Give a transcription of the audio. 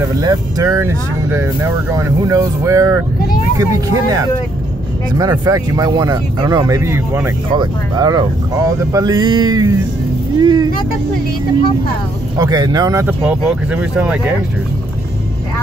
A left turn, now we're going who knows where. We could be kidnapped. As a matter of fact, you might want to, I don't know, maybe you want to call it, I don't know, call the police. Not the police, the popo. Okay, no, not the popo, because then we sound like gangsters.